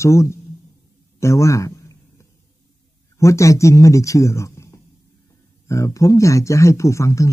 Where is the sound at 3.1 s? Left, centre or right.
Left.